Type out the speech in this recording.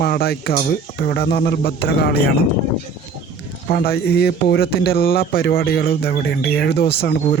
മാടായിക്കാവ്. അപ്പോൾ ഇവിടെ എന്ന് പറഞ്ഞാൽ ഭദ്രകാളിയാണ്. അപ്പോൾ ഈ പൂരത്തിന്റെ എല്ലാ പരിപാടികളും ഇവിടെയുണ്ട്. 7 ദിവസമാണ് പൂരം.